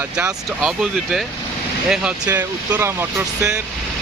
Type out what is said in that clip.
Just অপোজিটে এ হচ্ছে উত্তরা মোটরসের।